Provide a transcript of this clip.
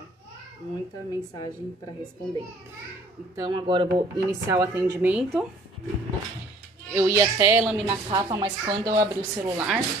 Muita mensagem para responder. Então, agora eu vou iniciar o atendimento. Eu ia até laminar a capa, mas quando eu abri o celular,